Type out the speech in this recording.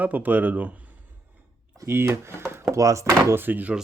Попереду. І пластик досить жорсткий.